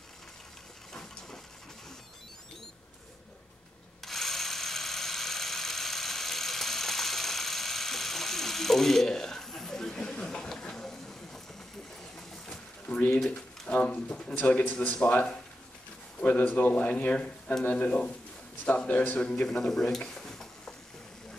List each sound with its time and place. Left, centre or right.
4.0 s a sound: centre
13.2 s pigeon: left
14.2 s speech: left
19.1 s speech: left
19.4 s stir: centre